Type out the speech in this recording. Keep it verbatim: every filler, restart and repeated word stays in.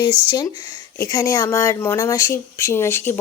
এসছেন। এখানে আমার মনামাসি সিমিমাসিকে।